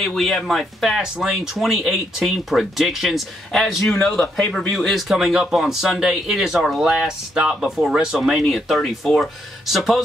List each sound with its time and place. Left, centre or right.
0.0 s speech: centre